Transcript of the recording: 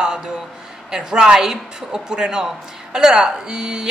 è ripe oppure no. Allora, gli